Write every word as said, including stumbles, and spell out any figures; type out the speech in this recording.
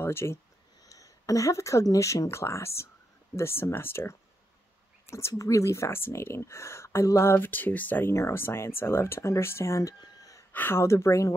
And I have a cognition class this semester. It's really fascinating. I love to study neuroscience. I love to understand how the brain